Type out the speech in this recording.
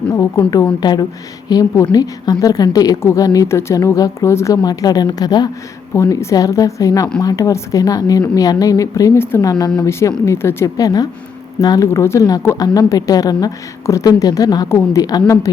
నవ్వుకుంటూ ఉంటాడు. ఏం పూర్ణి, అందరికంటే ఎక్కువగా నీతో చనువుగా క్లోజ్గా మాట్లాడాను కదా, పోనీ శారదాకైనా మాట వరుసకైనా నేను మీ అన్నయ్యని ప్రేమిస్తున్నానన్న విషయం నీతో చెప్పానా? 4 రోజులు నాకు అన్నం పెట్టారన్న కృతజ్ఞత నాకు ఉంది. అన్నం.